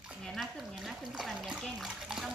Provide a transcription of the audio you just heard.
แหงนหน้าขึ้นแหงนหน้าขึ้นพี่ปันอย่าเก่งไม่ต้อง